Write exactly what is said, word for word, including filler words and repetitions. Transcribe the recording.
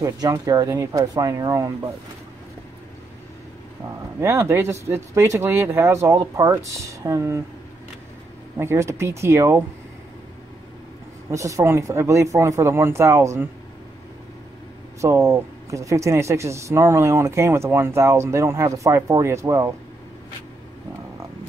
To a junkyard, then you'd probably find your own. But uh, yeah, they just, it's basically, it has all the parts, and like here's the P T O. This is for only, I believe, for only for the one thousand. So, because the fifteen eighty-six is normally only came with the one thousand, they don't have the five forty as well. Um,